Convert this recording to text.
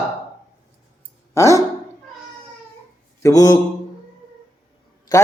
हा, ते बुक. काय?